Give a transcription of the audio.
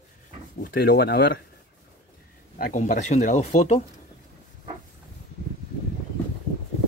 Ustedes lo van a ver a comparación de las dos fotos.